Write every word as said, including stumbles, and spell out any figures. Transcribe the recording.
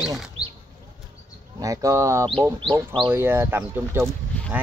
Này có bốn bốn phôi tầm trung trung.